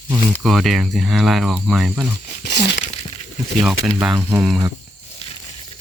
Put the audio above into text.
มันกอแดงสิหาลายออกใหม่ป่ะเนาะ มันสิออกเป็นบางห่มครับ